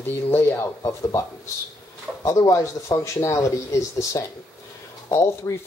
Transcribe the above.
The layout of the buttons. Otherwise, the functionality is the same. All three